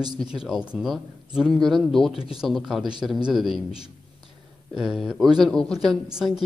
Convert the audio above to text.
Fikir altında zulüm gören Doğu Türkistanlı kardeşlerimize de değinmiş. O yüzden okurken sanki